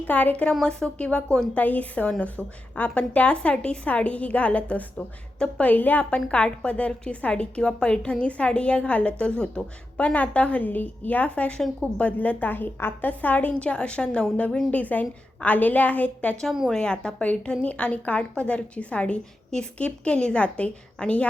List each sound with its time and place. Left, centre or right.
0.1 s a woman's voice: left
10.2 s a woman's voice: left
16.5 s a woman's voice: centre
16.7 s a woman's voice: centre